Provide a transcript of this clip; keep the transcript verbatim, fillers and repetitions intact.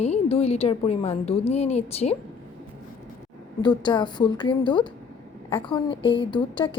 দুই লিটার পরিমাণ দুধ নিয়ে নিচ্ছি। দুধটা ফুল ক্রিম দুধ। এখন এই দুধটাকে